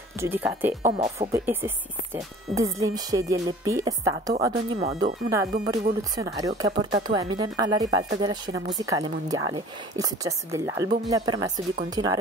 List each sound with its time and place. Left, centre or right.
0.2 s speech: centre
2.8 s speech: centre